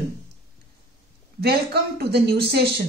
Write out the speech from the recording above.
Welcome to the new session.